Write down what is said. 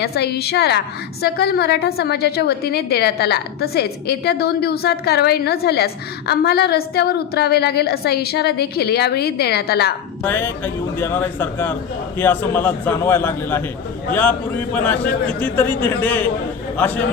असा इशारा सकल मराठा समाजाच्या वतीने देण्यात आला. तसेच येत्या 2 दिवसात कारवाई न झाल्यास आम्हाला रस्त्यावर उतरावे लागेल, असा इशारा देखील यावेळी देण्यात आला. आहे का येऊन देणार आहे सरकार, हे असं मला जाणवायला लागलेलं आहे. यापूर्वी पण असे कितीतरी धेंडे असे.